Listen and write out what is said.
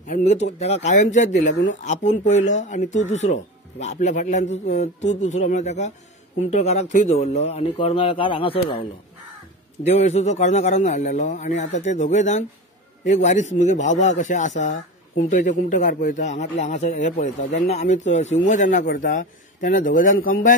आनी मागीर ताका कायमचेच दिले, पूण आपूण पयलो आनी तूं दुसरो, आपल्या फाटल्यान तूं दुसरो म्हणून ताका कुमटोकाराक थंय दवरलो आनी कर्नाळकार हांगासर रावलो. देव येसू तो कर्णाकारान हाडलेलो आनी आतां ते दोगूय जाण एक वारीस म्हणजे भाव भाव कशे आसा. कुमटेचे कुमटकार पळयता, हांगातले हांगासर हे पळयता. जेन्ना आमी शिगमो जेन्ना करता तेन्ना दोगूय जाण कंबायन.